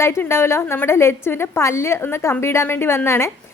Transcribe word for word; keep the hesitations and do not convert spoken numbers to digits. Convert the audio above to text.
ആയിട്ടുണ്ടാവുമല്ലോ, നമ്മുടെ ലച്ചുവിന്റെ പല്ല് ഒന്ന് കമ്പിയിടാൻ വേണ്ടി വന്നാണേ.